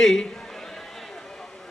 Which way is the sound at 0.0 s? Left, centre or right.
Centre.